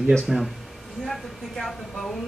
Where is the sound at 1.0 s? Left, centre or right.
Centre.